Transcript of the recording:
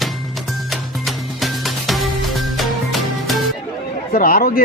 Sir, ಆರೋಗ್ಯ.